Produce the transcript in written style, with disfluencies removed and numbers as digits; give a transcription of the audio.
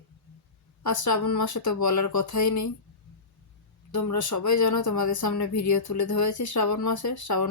আর শ্রাবণ মাসে তো বলার কথাই নেই, তোমরা সবাই জানো, তোমাদের সামনে ভিডিও তুলে ধরেছি শ্রাবণ মাসে। শ্রাবণ।